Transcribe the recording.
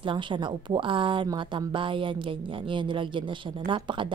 Lang siya na upuan, mga tambayan, ganyan. Ngayon nilagyan na siya na napakadami.